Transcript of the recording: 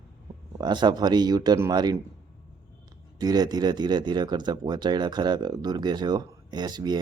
પાછા ફરી યુટર્ન મારીને ધીરે ધીરે ધીરે ધીરે કરતાં પહોંચાડ્યા ખરા દુર્ગેશે હો એસબીઆઈ.